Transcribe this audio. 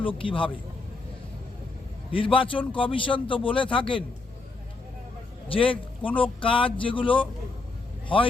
কিভাবে? নির্বাচন কমিশন তো বলে থাকেন যে কোনো কাজ যেগুলো হয়।